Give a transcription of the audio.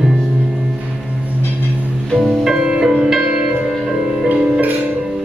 (no speech)